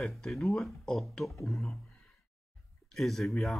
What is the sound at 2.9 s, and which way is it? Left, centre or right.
Speech, centre.